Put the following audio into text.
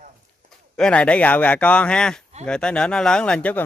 Cái này để gạo gà con ha. Rồi tới nữa nó lớn lên chút.